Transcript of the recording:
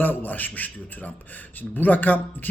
Ulaşmış diyor Trump. Şimdi bu rakam